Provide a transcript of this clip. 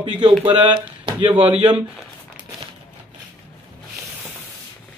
के ऊपर है ये वॉल्यूम।